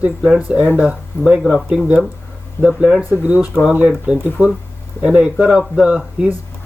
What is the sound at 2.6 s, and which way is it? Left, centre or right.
Speech, centre.